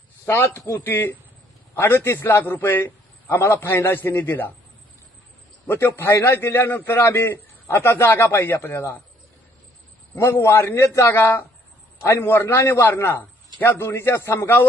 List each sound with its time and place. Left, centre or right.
0.3 s a man's voice: left
5.6 s a man's voice: left
10.2 s a man's voice: left